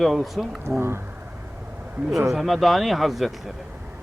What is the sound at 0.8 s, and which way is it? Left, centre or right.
Speech, right.